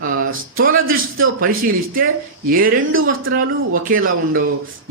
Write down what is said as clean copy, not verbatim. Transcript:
స్థూల దృష్టితో పరిశీలిస్తే ఏ రెండు వస్త్రాలు ఒకేలా ఉండవు.